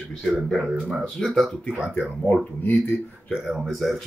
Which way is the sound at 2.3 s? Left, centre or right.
Left.